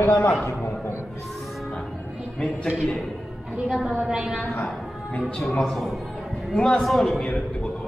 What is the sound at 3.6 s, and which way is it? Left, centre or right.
Speech, centre.